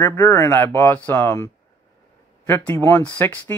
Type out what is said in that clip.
Distributor, and I bought some 5160.